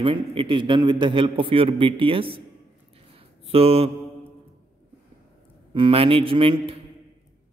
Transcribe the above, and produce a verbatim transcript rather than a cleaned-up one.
It is done with the help of your B T S. So management.